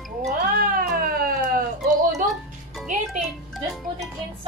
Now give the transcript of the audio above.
Wow! Oh, don't get it. Just put it inside.